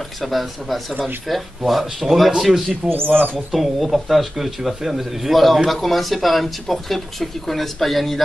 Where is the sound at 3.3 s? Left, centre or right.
Centre.